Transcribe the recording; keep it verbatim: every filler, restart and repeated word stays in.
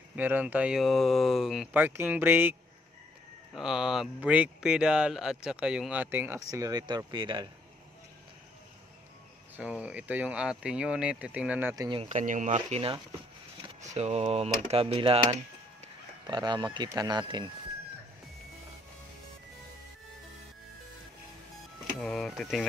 Meron tayong parking brake, uh, brake pedal, at saka yung ating accelerator pedal. So ito yung ating unit. Titingnan natin yung kanyang makina. So magkabilaan para makita natin. So titingnan.